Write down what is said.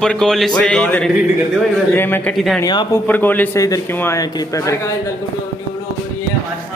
ऊपर कॉलेज से इधर ये मैं कटी ध्यान, आप ऊपर कॉलेज से इधर क्यों आए कृपया करके?